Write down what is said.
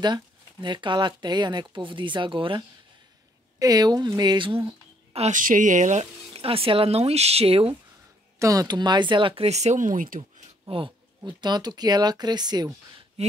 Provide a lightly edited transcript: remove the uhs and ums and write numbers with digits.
Né, calateia, né, que o povo diz agora. Eu mesmo achei ela, assim, ela não encheu tanto, mas ela cresceu muito. Ó, o tanto que ela cresceu.